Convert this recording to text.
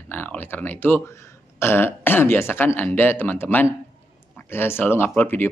Nah, oleh karena itu biasakan Anda teman-teman selalu ngupload video.